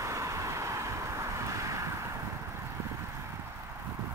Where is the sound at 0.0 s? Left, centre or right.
Right.